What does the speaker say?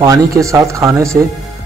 पानी के साथ खाने से।